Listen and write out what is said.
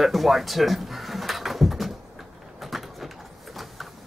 Out the way too.